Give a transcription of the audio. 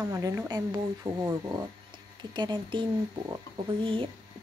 Xong rồi đến lúc em bôi phục hồi của cái keratin của Obagi ấy.